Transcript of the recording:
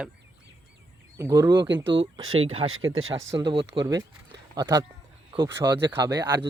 গরুও কিন্তু সেই ঘাস খেতে স্বাচ্ছন্দ্য বোধ করবে, অর্থাৎ খুব সহজে খাবে। আর।